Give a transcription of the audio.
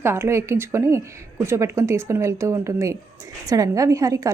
కార్లో ఎక్కించుకొని కూర్చోబెట్టుకొని తీసుకుని వెళ్తూ ఉంటుంది. సడన్గా విహారీ.